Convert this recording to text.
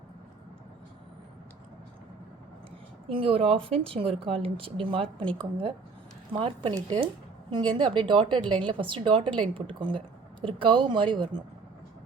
இங்கே ஒரு 1/2 இன்ச், இங்கே ஒரு 1/4 இன்ச் இப்படி மார்க் பண்ணிக்கோங்க. மார்க் பண்ணிவிட்டு இங்கேருந்து அப்படியே டாட்டட் லைனில் first dotted line போட்டுக்கோங்க. ஒரு கவ் மாதிரி வரணும்.